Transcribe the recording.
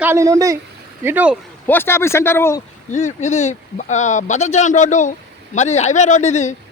Colony నుండి ఇటు post office centre, ఇది భద్రాచలం రోడ్డు, మరి హైవే రోడ్డు ఇది.